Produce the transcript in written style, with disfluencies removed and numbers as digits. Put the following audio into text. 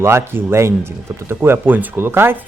Lucky Landing, тобто таку японську локацію.